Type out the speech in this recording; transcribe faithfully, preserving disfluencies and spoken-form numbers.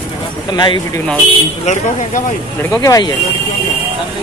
तो मैं ये वीडियो बना। लड़कों के क्या भाई? लड़कों के भाई है।